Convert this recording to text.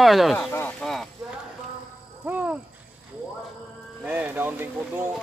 Nih, daun mengkudu.